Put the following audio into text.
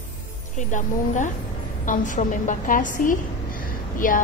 Frida Munga. I'm from Embakasi. Yeah.